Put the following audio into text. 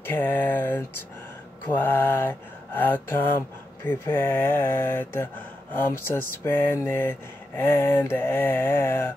Can't cry, I come prepared. I'm suspended in the air.